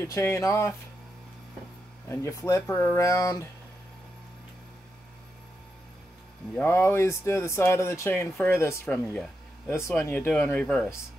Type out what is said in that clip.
Your chain off and you flip her around. You always do the side of the chain furthest from you. This one you do in reverse.